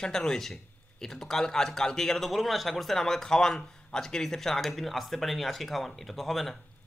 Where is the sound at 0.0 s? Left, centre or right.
Centre.